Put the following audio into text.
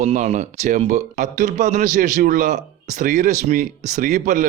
ഒന്നാണ് ചേമ്പ്. അത്യുൽപാദന ശേഷിയുള്ള ശ്രീരശ്മി, ശ്രീപല്ലവി.